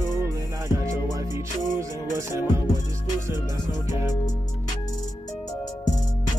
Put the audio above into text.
And I got your wifey choosing what's in my watch exclusive, that's no cap.